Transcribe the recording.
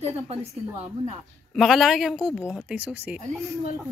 Ketang palis kinua mu na. Makalaki keng kubo, ating susi. Ali, linwal ku.